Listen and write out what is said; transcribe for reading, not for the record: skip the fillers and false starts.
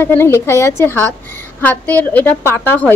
এখানে লেখাই আছে হাত, হাতের এটা পাতা হয়।